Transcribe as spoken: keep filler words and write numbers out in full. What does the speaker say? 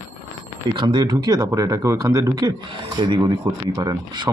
এখান থেকে ঢুকিয়ে তারপরে এটাকেও এখান থেকে ঢুকিয়ে এদিক ওদিক করতেই পারেন।